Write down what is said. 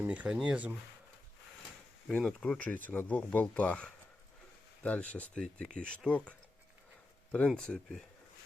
Механізм. Він відкручується на двох болтах. Далі стоїть такий шток. В принципі,